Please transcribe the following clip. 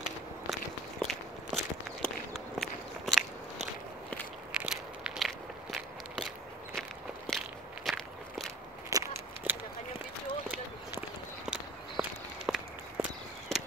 Kanya-kanyang video.